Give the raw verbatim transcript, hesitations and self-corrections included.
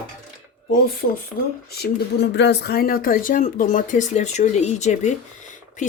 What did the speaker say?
Bol soslu. Şimdi bunu biraz kaynatacağım. Domatesler şöyle iyice bir